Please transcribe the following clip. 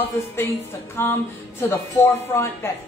Causes things to come to the forefront that